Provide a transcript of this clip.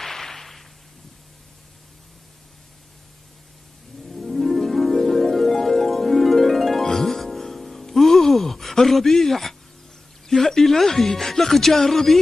أوه، الربيع! يا إلهي، لقد جاء الربيع.